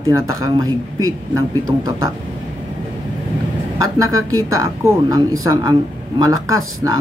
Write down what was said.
Tinatakang mahigpit ng pitong tatak. At nakakita ako ng isang malakas na.